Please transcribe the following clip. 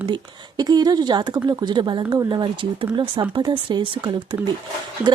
ఇక ఈరోజు జాతకంలో కుజుడు బలంగా ఉన్న వారి జీవితంలో సంపద, శ్రేయస్సు కలుగుతుంది.